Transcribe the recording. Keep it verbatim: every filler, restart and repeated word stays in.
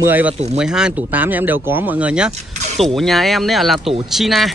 mười và tủ mười hai, tủ tám nhà em đều có mọi người nhé. Tủ nhà em đấy là tủ China.